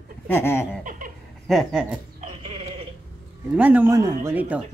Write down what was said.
Hermano mono, bonito.